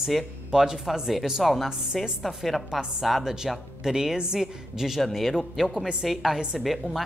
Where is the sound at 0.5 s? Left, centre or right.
Centre.